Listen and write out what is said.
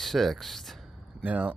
6th. Now,